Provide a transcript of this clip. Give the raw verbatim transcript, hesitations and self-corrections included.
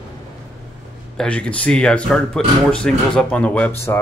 As you can see, I've started putting more singles up on the website.